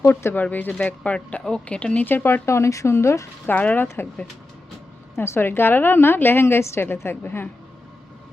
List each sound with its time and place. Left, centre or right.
0.0 s a woman's voice: left
0.7 s speech: left
2.2 s speech: left
2.9 s speech: left
3.4 s speech: left
4.0 s a woman's voice: left
5.1 s a woman's voice: left